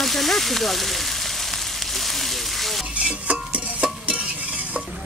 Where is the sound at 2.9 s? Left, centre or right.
Right.